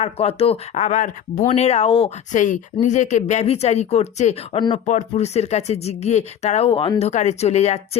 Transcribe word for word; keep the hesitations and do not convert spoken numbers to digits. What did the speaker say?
আর কত আবার বোনেরাও সেই নিজেকে ব্যভিচারী করছে, অন্য পরপুরুষের কাছে গিয়ে তারাও অন্ধকারে চলে যাচ্ছে।